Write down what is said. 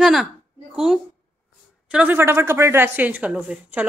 खाना कू। चलो फिर फटाफट कपड़े ड्रेस चेंज कर लो फिर, चलो।